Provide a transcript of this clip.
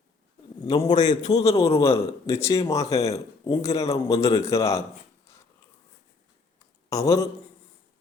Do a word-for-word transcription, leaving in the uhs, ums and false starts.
நம்முடைய தூதர் ஒருவர் நிச்சயமாக உங்களிடம் வந்திருக்கிறார். அவர்.